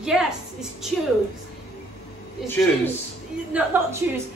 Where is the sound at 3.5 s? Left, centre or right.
Centre.